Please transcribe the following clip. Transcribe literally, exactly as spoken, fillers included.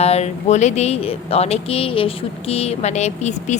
আর বলে দিই, অনেকেই শুটকি মানে পিস পিস।